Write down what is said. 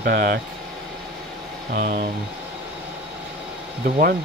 Back. The one